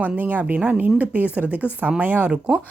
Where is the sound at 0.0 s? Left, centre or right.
Right.